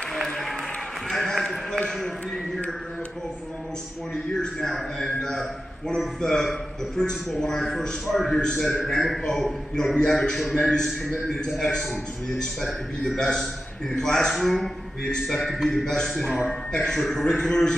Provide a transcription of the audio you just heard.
And I've had the pleasure of being here at Ramapo for almost 20 years now, and one of the principal when I first started here said at Ramapo, you know, we have a tremendous commitment to excellence. We expect to be the best in the classroom. We expect to be the best in our extracurriculars.